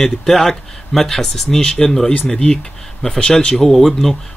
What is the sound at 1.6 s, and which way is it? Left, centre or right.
Speech, centre.